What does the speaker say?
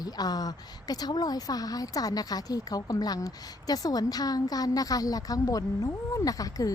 กระเช้าลอยฟ้าจ้ะนะคะ ที่เขากำลังจะสวนทางกันนะคะ และข้างบนนู้นนะคะคือ